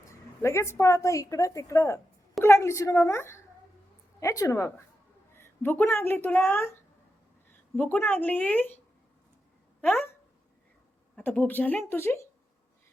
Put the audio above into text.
लगेच पळत इकडं तिकडं. भूक लागली चिनू बाबा? ए चिनू बाबा, भूकून लागली तुला? भूकून लागली? हा, आता भूक झाली ना तुझी?